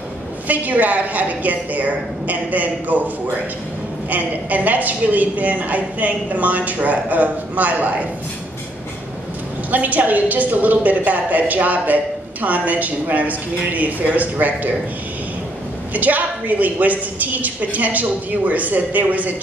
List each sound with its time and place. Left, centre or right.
0.5 s a woman's voice: right
4.1 s a woman's voice: right
9.7 s a woman's voice: right
15.9 s a woman's voice: right